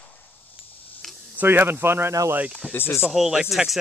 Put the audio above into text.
So are you having fun right now? Like, this is the whole like Texas.